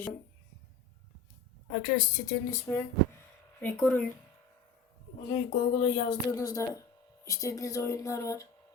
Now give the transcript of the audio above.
Arkadaşlar, sitenin ismi Rekor Oyun. Bunu Google'a yazdığınızda istediğiniz oyunlar var.